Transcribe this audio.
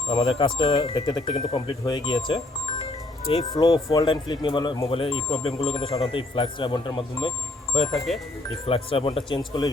আমাদের কাজটা দেখতে দেখতে কিন্তু কমপ্লিট হয়ে গিয়েছে। এই flow fold and flip মোবাইলের এই প্রবলেমগুলো কিন্তু সাধারণত এই ফ্ল্যাক্স রাবনটার মাধ্যমে হয়ে থাকে। এই ফ্ল্যাক্স রাবনটা চেঞ্জ করলে।